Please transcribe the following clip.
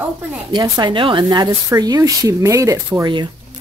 Open it. Yes, I know, and that is for you. She made it for you.